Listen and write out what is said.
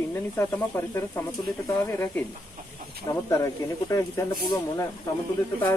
ඉන්න නිසා තමයි පරිසර සමතුලිතතාවය රැකෙන්නේ. නමුත් අර කෙනෙකුට හිතන්න පුළුවන් මොන සමතුලිතතාවය.